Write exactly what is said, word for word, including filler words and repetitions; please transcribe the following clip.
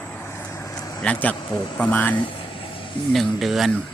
หลังจากปลูกประมาณ หนึ่งเดือน